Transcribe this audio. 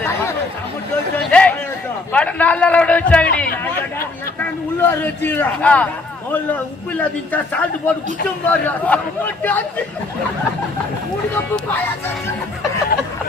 ஏய், வடை 4 நாள் விட வச்சாங்கடி. எட்டாந்து உள்ள வர வச்சுக்கிறான். ஆ. முதல்ல உப்பு இல்லாத சால்ட் போட்டு குடிச்சோம் பாரு. செம்ம taste. 3 cup பாயாசம்.